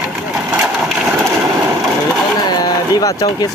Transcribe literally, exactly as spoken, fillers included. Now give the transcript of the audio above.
Bởi vì con này đi vào trong kia.